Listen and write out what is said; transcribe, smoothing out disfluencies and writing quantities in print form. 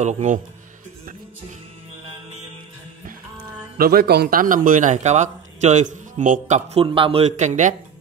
Lột nguồn. Đối với con 850 này các bác chơi một cặp full 30 canh đét.